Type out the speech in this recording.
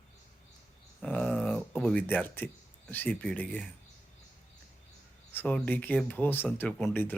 ಒಬ್ಬ ವಿದ್ಯಾರ್ಥಿ CPDಗೆ. So DK Bose ಅಂತ ತಿಳ್ಕೊಂಡಿದ್ರು.